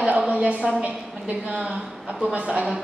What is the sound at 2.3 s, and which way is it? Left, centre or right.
Speech, right.